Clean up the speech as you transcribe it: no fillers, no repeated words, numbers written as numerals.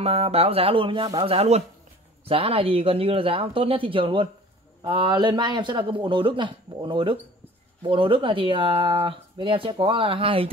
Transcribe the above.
Báo giá luôn nhá, báo giá luôn. Giá này thì gần như là giá tốt nhất thị trường luôn. Lên mã em sẽ là cái bộ nồi Đức này, bộ nồi Đức. Bộ nồi Đức này thì bên em sẽ có là hai hình.